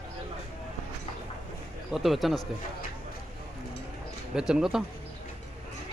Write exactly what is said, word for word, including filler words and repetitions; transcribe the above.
কত বেচেন আজকে? বেচেন কত?